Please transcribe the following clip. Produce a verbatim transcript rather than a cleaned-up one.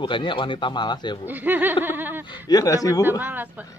Bukannya wanita malas ya, Bu? Iya nggak sih, Bu? Wanita malas, Pak.